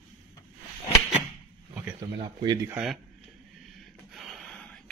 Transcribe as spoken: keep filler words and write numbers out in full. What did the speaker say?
Okay, तो मैंने आपको ये दिखाया।